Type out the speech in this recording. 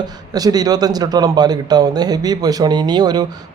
ഏകദേശം ഒരു 25 ലിറ്ററോളം പാല് കിട്ടാവുന്ന ഹെവി പശുവാണ്. ഇനിയും ഒരു